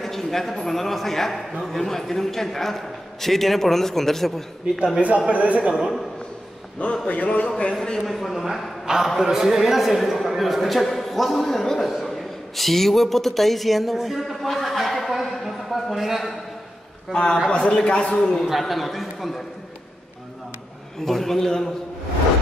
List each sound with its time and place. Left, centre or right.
0.0 s a man's voice: centre
5.3 s speech: right
7.1 s a man's voice: left
8.0 s a man's voice: centre
8.8 s a man's voice: centre
17.1 s a man's voice: centre
17.5 s a man's voice: left
18.5 s a man's voice: centre
21.0 s a man's voice: centre